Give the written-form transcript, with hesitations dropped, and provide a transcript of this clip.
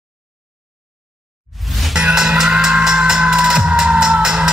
(no speech)